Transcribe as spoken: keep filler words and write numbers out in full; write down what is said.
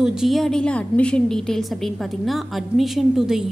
So ஜிஆர்டியில் admission details அப்படின்னு பார்த்தீங்கன்னா, admission to the.